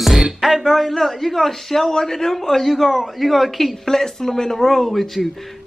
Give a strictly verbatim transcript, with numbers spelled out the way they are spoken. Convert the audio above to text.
Hey, bro, look, you gonna share one of them or you gonna you gonna keep flexing them in the room with you?